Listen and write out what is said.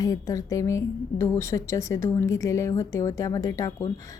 तर ते मी स्वच्छ असे धुवून घेतलेले होते व त्यामध्ये टाकून.